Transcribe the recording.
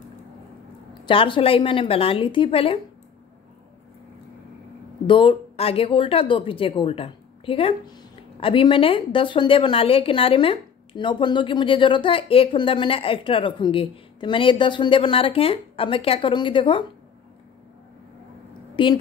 4 सिलाई मैंने बना ली थी पहले, 2 आगे को उल्टा, 2 पीछे को उल्टा, ठीक है। अभी मैंने 10 फंदे बना लिए किनारे में, 9 फंदों की मुझे ज़रूरत है, एक फंदा मैंने एक्स्ट्रा रखूँगी। तो मैंने ये 10 फंदे बना रखे हैं। अब मैं क्या करूँगी देखो, 3।